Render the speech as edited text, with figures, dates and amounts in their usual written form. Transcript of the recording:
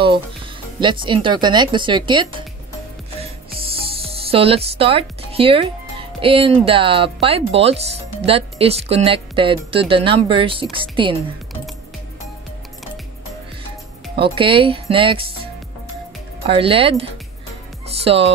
So let's interconnect the circuit. So let's start here in the 5 volts that is connected to the number 16. Okay, next our LED. So